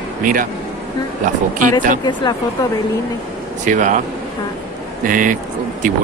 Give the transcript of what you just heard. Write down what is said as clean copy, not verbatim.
Mira, la foquita. Parece que es la foto del INE. Sí, va. Tiburón.